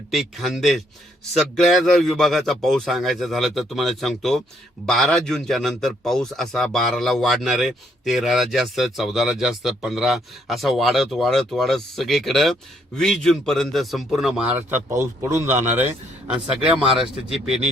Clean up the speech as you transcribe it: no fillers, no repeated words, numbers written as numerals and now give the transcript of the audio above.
खानदेश सगळ्या जर विभागाचा पाऊस सांगायचा झाला तर तुम्हाला सांगतो, 12 जूनच्या नंतर पाऊस असा 12ला वाढणार आहे, 13ला जास्त, 14ला जास्त, 15 असा वाढत वाढत वाढत सगळीकडं 20 जूनपर्यंत संपूर्ण महाराष्ट्रात पाऊस पडून जाणार आहे आणि सगळ्या महाराष्ट्राची पेरणी.